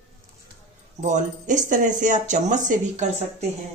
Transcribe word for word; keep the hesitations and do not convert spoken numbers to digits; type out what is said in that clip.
Ball. इस तरह से आप चम्मच से भी कर सकते हैं।